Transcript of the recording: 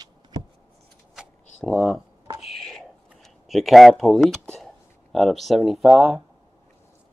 Slaunch. Jachai Polite out of 75.